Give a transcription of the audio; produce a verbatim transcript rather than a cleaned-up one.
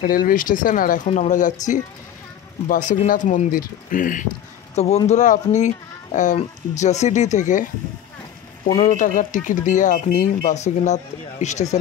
Railway station, আর এখন আমরা যাচ্ছি বাসুকিনাথ মন্দির। তো বন্ধুরা, আপনি জসিডি থেকে পনেরো টাকার টিকিট দিয়ে আপনি বাসুকিনাথ স্টেশন।